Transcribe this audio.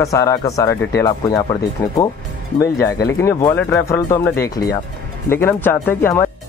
सारा का सारा डिटेल आपको यहाँ पर देखने को मिल जाएगा। लेकिन ये वॉलेट रेफरल तो हमने देख लिया, लेकिन हम चाहते हैं कि हमारे